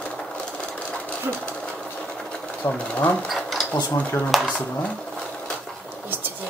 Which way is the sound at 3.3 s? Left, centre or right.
Centre.